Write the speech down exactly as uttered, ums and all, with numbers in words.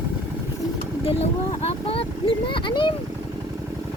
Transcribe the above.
Dalawa, apat, lima, anim.